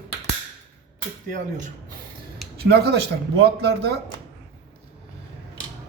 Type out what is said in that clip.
Tık diye alıyor. Şimdi arkadaşlar, bu atlarda